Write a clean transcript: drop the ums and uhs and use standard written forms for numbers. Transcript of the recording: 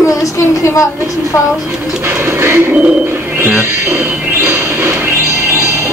This game came out in the 2000s. Yeah.